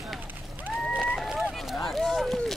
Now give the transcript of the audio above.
Oh, nice.